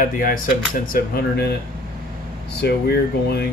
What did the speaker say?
Had the i7-10700 in it. So we're going